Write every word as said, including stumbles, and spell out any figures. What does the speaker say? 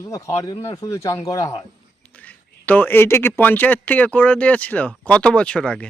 খাওয়ার জন্য শুধু চান করা হয়। তো এইটা কি পঞ্চায়েত থেকে করে দিয়েছিল? কত বছর আগে?